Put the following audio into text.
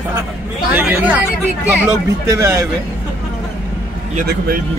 लेकिन हम लोग भीगते हुए आए हुए। ये देखो मेरी।